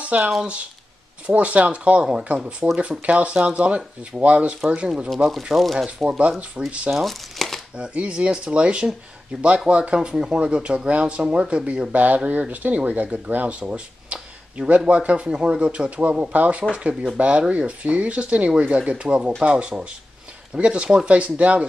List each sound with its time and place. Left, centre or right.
0.0 s speech: right
5.5 s speech: centre
5.9 s speech: centre
6.9 s crumpling: centre
7.7 s speech: right